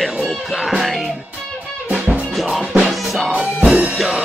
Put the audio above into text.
Hokkain. Toppa.